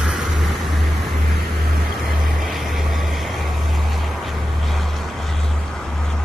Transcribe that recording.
(no speech)